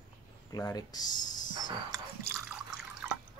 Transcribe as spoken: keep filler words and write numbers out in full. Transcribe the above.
Clarix.